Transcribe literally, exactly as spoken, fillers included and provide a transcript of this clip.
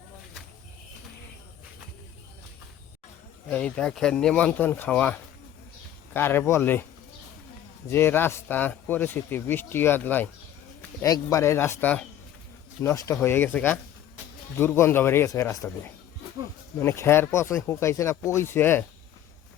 এই দেখেন নিমন্ত্রণ খাওয়া কারে বলে, যে রাস্তা পরিস্থিতি বৃষ্টি আদলাই একবারে রাস্তা নষ্ট হয়ে গেছে গা, দুর্গন্ধ বেড়ে গেছে রাস্তা দিয়ে, মানে খের পচে শুকাইছে না পইছে।